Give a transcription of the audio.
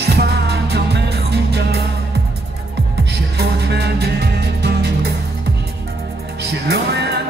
המשפט המחודד שעוד מהדהד בראש, שלא.